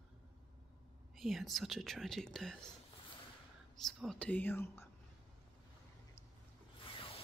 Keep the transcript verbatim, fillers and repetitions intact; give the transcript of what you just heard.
He had such a tragic death. It's far too young.